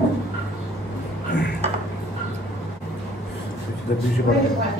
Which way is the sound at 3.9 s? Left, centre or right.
Left.